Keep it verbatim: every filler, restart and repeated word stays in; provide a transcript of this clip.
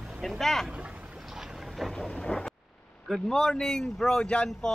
Ganda! Good morning, Bro John Paul.